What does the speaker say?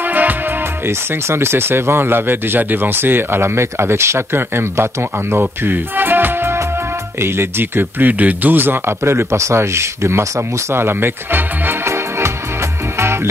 Et 500 de ses servants l'avaient déjà dévancé à la Mecque avec chacun un bâton en or pur. Et il est dit que plus de 12 ans après le passage de Massa Moussa à la Mecque,